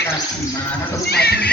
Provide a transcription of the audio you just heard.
การสีม้านะคะลูกค้าที่